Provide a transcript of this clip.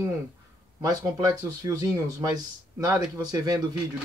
Mais complexo os fiozinhos, mas nada que você vendo o vídeo.